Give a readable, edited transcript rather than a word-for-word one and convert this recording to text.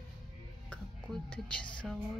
Какой-то часовой.